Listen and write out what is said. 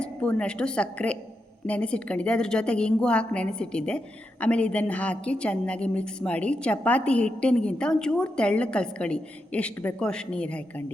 ಸ್ಪೂನಷ್ಟು ಸಕ್ಕರೆ ನೆನೆಸಿಟ್ಕೊಂಡಿದ್ದೆ, ಅದ್ರ ಜೊತೆಗೆ ಇಂಗು ಹಾಕಿ ನೆನೆಸಿಟ್ಟಿದ್ದೆ. ಆಮೇಲೆ ಇದನ್ನು ಹಾಕಿ ಚೆನ್ನಾಗಿ ಮಿಕ್ಸ್ ಮಾಡಿ ಚಪಾತಿ ಹಿಟ್ಟಿನಗಿಂತ ಒಂಚೂರು ತೆಳ್ಳಗೆ ಕಲಿಸ್ಕೊಳ್ಳಿ, ಎಷ್ಟು ಬೇಕೋ ಅಷ್ಟು ನೀರು ಹಾಕ್ಕೊಂಡು.